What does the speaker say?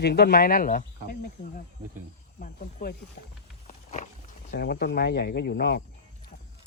ถึงต้นไม้นั่นเหรอ ไม่ถึงครับ ไม่ถึง ประมาณต้นกล้วยที่ตัด แสดงว่าต้นไม้ใหญ่ก็อยู่นอก